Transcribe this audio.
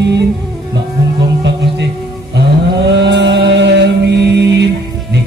Makmum kompak mesti amin.